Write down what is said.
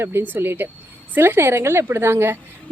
அப்படின்னு சொல்லிட்டு. சில நேரங்களில் இப்படி தாங்க.